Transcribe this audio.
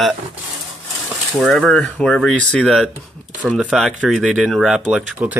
Wherever you see that from the factory they didn't wrap electrical tape.